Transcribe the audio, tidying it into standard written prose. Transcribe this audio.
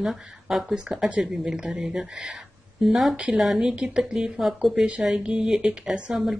आपको इसका अजर भी मिलता रहेगा। ना खिलाने की तकलीफ आपको पेश आएगी। ये एक ऐसा अमल।